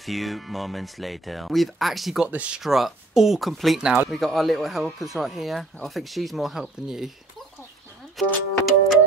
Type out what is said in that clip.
Few moments later. We've actually got the strut all complete now. We got our little helpers right here. I think she's more help than you. Fuck off, man.